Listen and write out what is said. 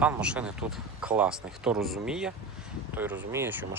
Стан машини тут класний. Хто розуміє, той розуміє, що машина.